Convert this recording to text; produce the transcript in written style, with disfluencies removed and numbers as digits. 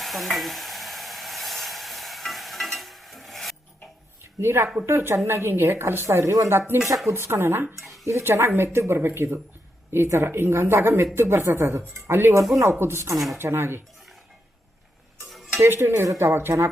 ಚೆನ್ನಾಗಿ ನೀರು ಹಾಕ್ಬಿಟ್ಟು ಚೆನ್ನಾಗಿ ಹಿಂಗೆ ಕಲಿಸ್ತಾ ಇರ್ರಿ. ಒಂದು 10 ನಿಮಿಷ ಕುದಿಸ್ಕೊಳೋಣ. ಇದು ಚೆನ್ನಾಗಿ ಮೆತ್ತಗೆ ಬರಬೇಕಿದು. ಈ ಥರ ಹಿಂಗೆ ಅಂದಾಗ ಮೆತ್ತಗೆ ಬರ್ತದೆ ಅದು. ಅಲ್ಲಿವರೆಗೂ ನಾವು ಕುದಿಸ್ಕೊಳೋಣ ಚೆನ್ನಾಗಿ. ಟೇಸ್ಟಿನೂ ಇರುತ್ತೆ ಅವಾಗ ಚೆನ್ನಾಗಿ.